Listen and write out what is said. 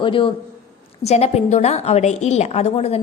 ഒരു ജനപിന്തുണ അവിടെ ഇല്ല. അതുകൊണ്ട് തന്നെ.